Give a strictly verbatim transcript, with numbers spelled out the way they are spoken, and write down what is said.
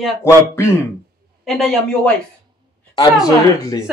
Yako. Kwa pin. And I am your wife. Absolutely.